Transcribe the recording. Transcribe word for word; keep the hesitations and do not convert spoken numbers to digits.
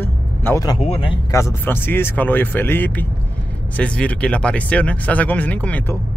Na outra rua, né? Casa do Francisco, alô aí o Felipe. Vocês viram que ele apareceu, né? César Gomes nem comentou.